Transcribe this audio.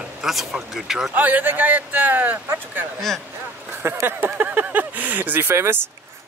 That's a fucking good truck. Oh, you're the guy at Petro-Canada. Yeah. Is he famous?